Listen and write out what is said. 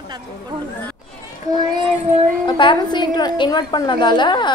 Parents invite பண்ணதால்.